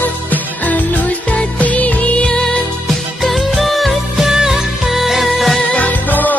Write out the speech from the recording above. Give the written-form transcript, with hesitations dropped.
Anu satia kanggo saha.